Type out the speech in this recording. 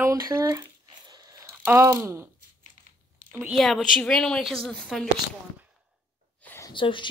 her. Yeah, but she ran away because of the thunderstorm. So she